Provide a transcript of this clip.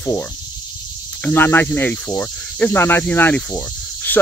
It's not 1984. It's not 1994.